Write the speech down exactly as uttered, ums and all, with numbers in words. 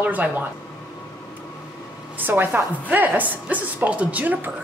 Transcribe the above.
I want. So I thought this, this is spalted juniper.